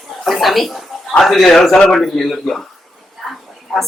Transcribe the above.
சாமி? ஆஸ்பத்திரி எவ்வளோ செலவு பண்ணிருக்கீங்க இது வரைக்கும்?